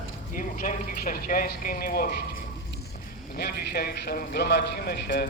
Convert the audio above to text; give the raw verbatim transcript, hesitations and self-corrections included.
I uczynki chrześcijańskiej miłości. W dniu dzisiejszym gromadzimy się.